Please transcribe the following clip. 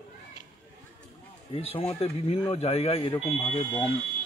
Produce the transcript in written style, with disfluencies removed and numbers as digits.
এই সময়তে বিভিন্ন জায়গায় এরকমভাবে বম।